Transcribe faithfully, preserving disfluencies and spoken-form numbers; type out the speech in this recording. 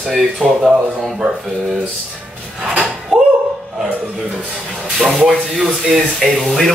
Save twelve dollars on breakfast. Woo! All right, let's do this. What I'm going to use is a little.